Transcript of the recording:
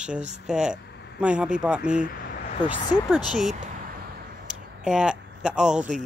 That my hubby bought me for super cheap at the Aldi.